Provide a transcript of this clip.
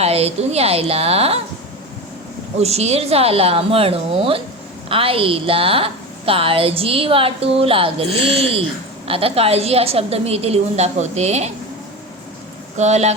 शाळेतून यायला उशीर झाला म्हणून आईला काळजी वाटू लागली. आता काळजी हा शब्द मी इथे लिहून दाखवते. कला.